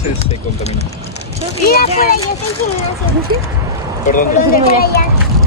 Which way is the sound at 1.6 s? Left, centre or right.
Centre.